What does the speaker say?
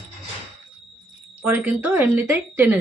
পরে কিন্তু এমনিতেই টেনে।